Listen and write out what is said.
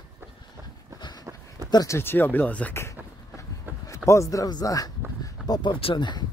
Trčeći obilazak. Pozdrav za Popovčane.